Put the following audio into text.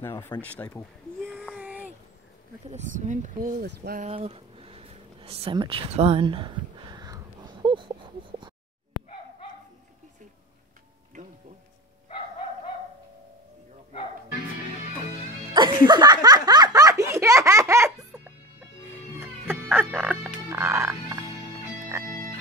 Now a French staple. Yay! Look at the swimming pool as well. So much fun. Yes!